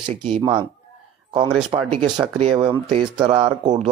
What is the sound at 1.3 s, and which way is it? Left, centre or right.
Speech, centre.